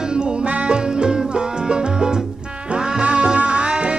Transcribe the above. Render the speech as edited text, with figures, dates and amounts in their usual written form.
Woman. I.